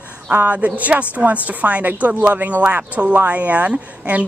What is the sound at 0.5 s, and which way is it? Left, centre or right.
A woman's voice, right.